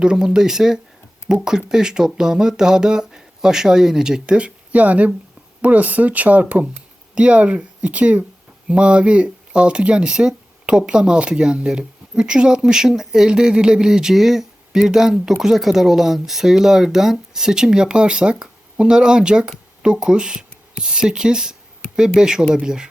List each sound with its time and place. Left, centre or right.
0.0 s speech: centre